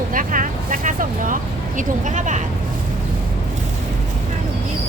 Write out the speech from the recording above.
นะคะ ราคาส่งเนาะกี่ถุงก็5 บาท 5 ถุง20